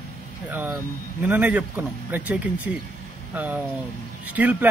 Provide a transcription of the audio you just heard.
నిన్ననే చెప్పుకున్నాం, ప్రత్యేకించి స్టీల్ ప్లాంట్.